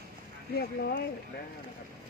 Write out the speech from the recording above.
เรียบร้อย แล้วนะครับ